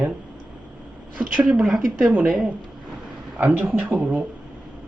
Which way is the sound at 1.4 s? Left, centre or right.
Centre.